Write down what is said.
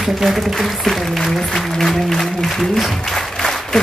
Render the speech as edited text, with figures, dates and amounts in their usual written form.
Sok volt, egyébként szuper jól remélem, hogy ti is.